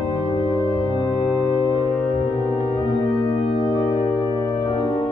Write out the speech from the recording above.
(no speech)